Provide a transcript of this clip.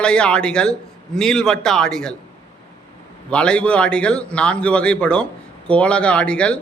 ஆடிகள், நீள்வட்ட ஆடிகள். வளைவு ஆடிகள் 4 வகைப்படும். கோளக ஆடிகள்,